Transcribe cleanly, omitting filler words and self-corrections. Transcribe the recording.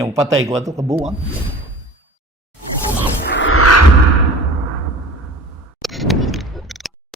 Patay ko ato kabuang.